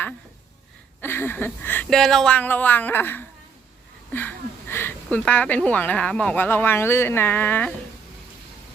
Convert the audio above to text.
เดินระวังระวังค่ะ คุณป้าก็เป็นห่วงนะคะ บอกว่าระวังลื่นนะ